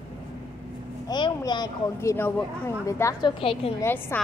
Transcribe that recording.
And we ain't gonna get no whipped cream, but that's okay, because next time.